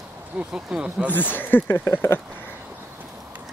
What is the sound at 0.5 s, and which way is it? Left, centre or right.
Speech, centre.